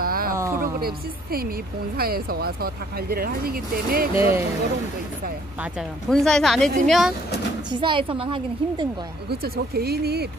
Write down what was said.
프로그램 시스템이 본사에서 와서 다 관리를 하시기 때문에 그런 번거로움도 있어요. 맞아요. 본사에서 안 해주면 지사에서만 하기는 힘든 거야. 그렇죠. 저 개인이.